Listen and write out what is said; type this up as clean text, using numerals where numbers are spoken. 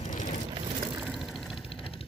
(no speech)